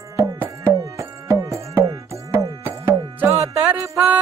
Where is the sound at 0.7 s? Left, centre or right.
Right.